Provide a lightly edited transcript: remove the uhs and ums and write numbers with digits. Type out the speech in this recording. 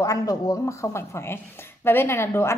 Ăn đồ uống mà không mạnh khỏe. Và bên này là đồ ăn.